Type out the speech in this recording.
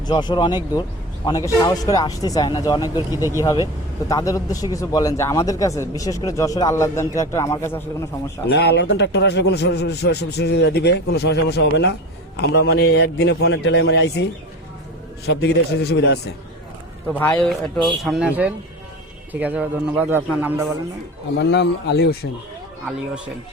যশোর অনেক দূর, অনেকে সাহস করে আসতে চায় না যে অনেক দূর কী দিয়ে কী হবে। তো তাদের উদ্দেশ্যে কিছু বলেন যে আমাদের কাছে বিশেষ করে যশোর আল্লাহদান ট্রাক্টর আমার কাছে আসলে কোনো সমস্যা আছে? না, আল্লাহদান ট্রাক্টর আসলে কোনো সুবিধা দিবে, কোনো সমস্যা হবে না। আমরা মানে একদিনে ফোনের টেলায় মানে আইছি, সব দিকে দিয়ে সুযোগ সুবিধা আছে। তো ভাই একটু সামনে আসেন। ঠিক আছে ভাই, ধন্যবাদ। আপনার নামটা বলেন। আমার নাম আলী হোসেন। আলী হোসেন।